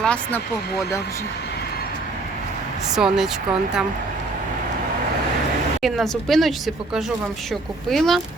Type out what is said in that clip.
Класна погода вже. Сонечко он там. І на зупиночці покажу вам, що купила.